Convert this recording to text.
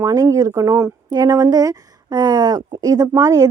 வணங்கி இருக்கணும். என்னை வந்து இது மாதிரி.